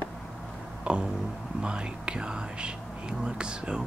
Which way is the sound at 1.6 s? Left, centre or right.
Centre.